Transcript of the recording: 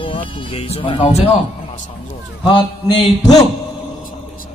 Pan tau che o. Khat, ni, thum.